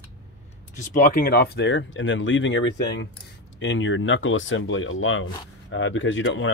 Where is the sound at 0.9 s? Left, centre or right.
Left.